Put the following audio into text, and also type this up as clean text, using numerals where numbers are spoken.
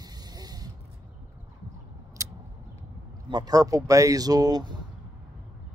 My purple basil.